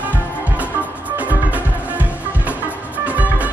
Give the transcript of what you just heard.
(no speech)